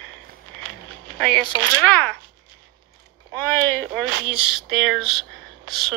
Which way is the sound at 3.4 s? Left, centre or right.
Centre.